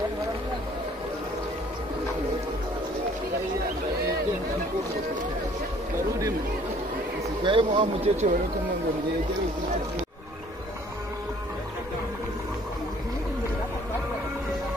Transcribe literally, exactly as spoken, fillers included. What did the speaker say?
Usigayemo wa mukecuru bari kumwe ngo niyegere.